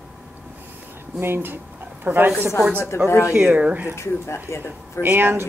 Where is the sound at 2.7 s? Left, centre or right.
Left.